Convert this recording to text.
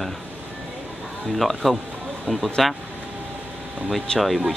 Nguyên lõi không, không có rác. Với trời buổi.